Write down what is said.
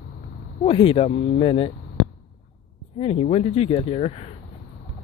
Wait a minute. Kenny, when did you get here?